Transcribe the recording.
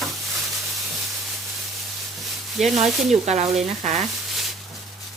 เยอะน้อยขึ้นอยู่กับเราเลยนะคะ